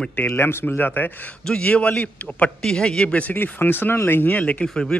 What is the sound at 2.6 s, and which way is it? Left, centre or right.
Speech, centre.